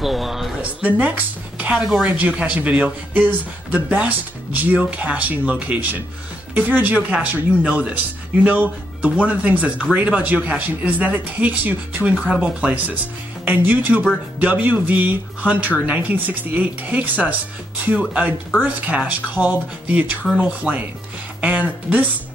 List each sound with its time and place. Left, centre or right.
0.0 s a sound: centre
0.6 s a woman's voice: centre
18.6 s speech: centre